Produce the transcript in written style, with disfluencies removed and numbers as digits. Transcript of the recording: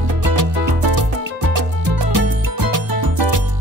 (no speech)